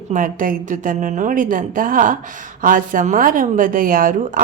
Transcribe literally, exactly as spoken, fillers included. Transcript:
ಮಾಡ್ತಾ ಇದ್ದುದನ್ನು ನೋಡಿದಂತಹ ಆ ಸಮಾರಂಭದ ಯಾರು.